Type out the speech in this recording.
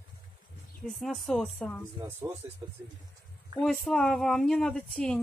Из насоса. Из насоса, из-под земли. Ой, Слава, мне надо тень.